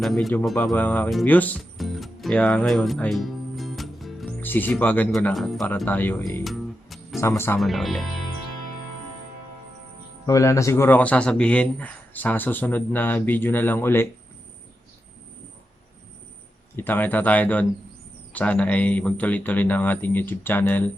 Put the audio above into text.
Na medyo mababa ang aking views. Kaya ngayon ay sisipagan ko na at para tayo ay sama-sama na ulit. Wala na siguro akong sasabihin. Sa susunod na video na lang uli. Kita-kita tayo doon. Sana ay magtuloy-tuloy na ang ating YouTube channel.